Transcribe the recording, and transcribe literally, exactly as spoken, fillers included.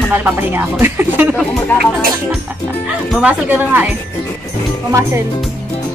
Kunwari papahinga ako. Ako magkakamasil. Mamasal ka na nga eh. Mamasel.